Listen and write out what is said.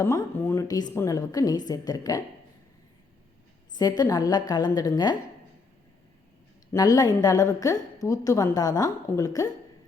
3 teaspoon அளவுக்கு நெய் சேர்த்துருக்கேன். சேர்த்து நல்லா கலந்துடுங்க. நல்லா இந்த அளவுக்கு பூத்து வந்தால் தான் உங்களுக்கு.